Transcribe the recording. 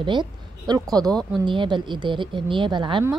القضاء والنيابة الإدارية، النيابة العامة.